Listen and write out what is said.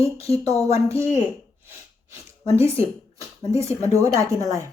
คีโตวันที่ 10 วันที่ 10มาดูว่าดากินอะไร